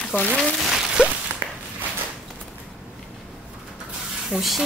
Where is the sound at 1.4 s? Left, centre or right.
Right.